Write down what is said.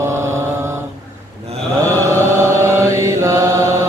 La ilaha.